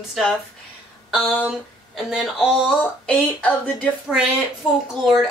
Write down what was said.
Stuff. And then all 8 of the different Folklore.